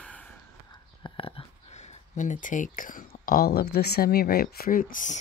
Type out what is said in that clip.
I'm going to take all of the semi-ripe fruits.